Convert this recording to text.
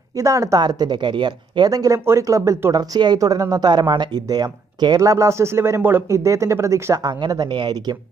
ഇതാണ് താരത്തിന്റെ കരിയർ. ഏതെങ്കിലും ഒരു ക്ലബിൽ തുടർച്ചയായി തുടരുന്ന താരമാണ് ഇദ്ദേഹം. കേരള ബ്ലാസ്റ്റേഴ്സിൽ വരുമ്പോഴും ഇദ്ദേഹത്തിന്റെ പ്രതീക്ഷ അങ്ങനെ തന്നെയായിരിക്കും.